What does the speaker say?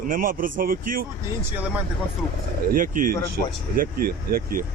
Нема бризговиків. Тут інші елементи конструкції. Які інші? Передбачені. Які? Які?